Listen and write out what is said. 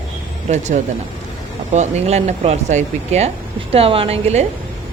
പ്രചോദനം. അപ്പോൾ നിങ്ങളെന്നെ പ്രോത്സാഹിപ്പിക്കുക. ഇഷ്ടമാണെങ്കിൽ.